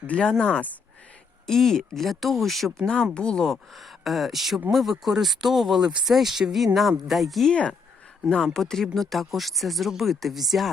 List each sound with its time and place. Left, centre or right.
0.1 s speech: centre
1.5 s speech: centre
2.8 s speech: centre
8.5 s speech: centre